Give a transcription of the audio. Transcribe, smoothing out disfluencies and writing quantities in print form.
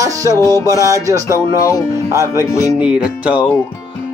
Shovel, but I just don't know. I think we need a tow.